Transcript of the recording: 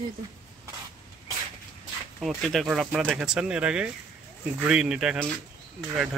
আমার তিতা করলা আপনারা দেখেছেন এর আগে গ্রিন, এটা এখন রেড।